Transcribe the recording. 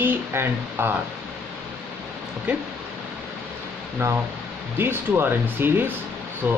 and R. Okay, now these two are in series, so